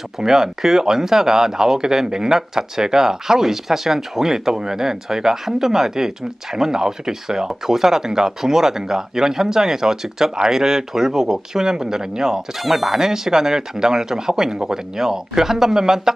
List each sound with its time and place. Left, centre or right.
0.2 s speech: centre
12.9 s speech: centre